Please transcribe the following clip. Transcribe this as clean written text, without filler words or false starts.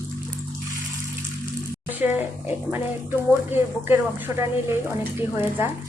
সে মানে একটু মুরগির বুকের অংশটা নিলেই অনেকটি হয়ে যায়।